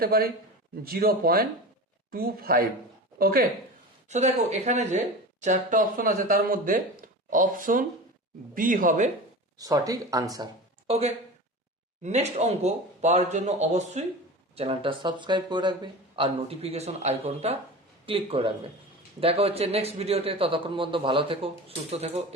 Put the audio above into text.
পারি 0.25। ওকে, সো দেখো, এখানে যে চারটা অপশন আছে তার মধ্যে অপশন বি হবে সঠিক answer. Okay, next অঙ্ক পাওয়ার জন্য অবশ্যই চ্যানেলটা সাবস্ক্রাইব করে রাখবে আর নোটিফিকেশন আইকনটা ক্লিক করে রাখবে। দেখা হচ্ছে নেক্সট ভিডিওতে, ততক্ষণ পর্যন্ত ভালো থেকো, সুস্থ থেকো।